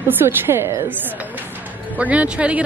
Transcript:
Let's do a cheers. We're going to try to get